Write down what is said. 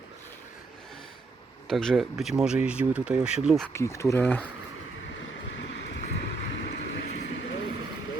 Także być może jeździły tutaj osiedlówki, które